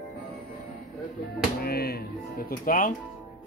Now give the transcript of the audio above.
Man, je to tam?